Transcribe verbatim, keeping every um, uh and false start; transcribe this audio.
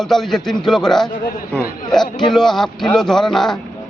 তালিকে তিন কিলো করে, এক kilo half kilo ধরে না।